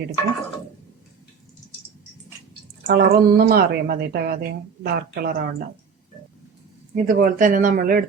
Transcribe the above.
എടുക്കും. കളറൊന്ന് മാറിയാൽ മതി കേട്ടോ, അധികം ഡാർക്ക് കളറാവണ്ട. ഇതുപോലെ തന്നെ നമ്മൾ.